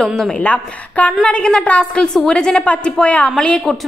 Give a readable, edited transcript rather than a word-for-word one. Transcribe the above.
ഒന്നുമില്ല. കണ്ണടയ്ക്കുന്ന ടാസ്കിൽ സൂരജിനെ പറ്റിപ്പോയ അമളിയെക്കുറിച്ചും.